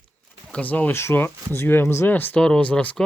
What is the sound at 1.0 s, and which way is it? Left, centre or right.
Speech, left.